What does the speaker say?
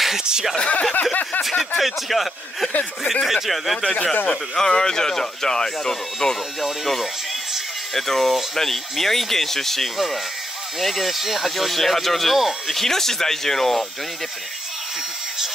違う。絶対違う。絶対違う。絶対違う。あ、じゃあ、はい、どうぞどうぞ。どうぞ。何？宮城県出身。そうだ。宮城県出身、八王子在住の日野市在住のジョニー・デップね。